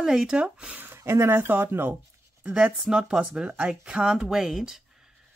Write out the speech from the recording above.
Later. And then I thought, no, that's not possible. I can't wait.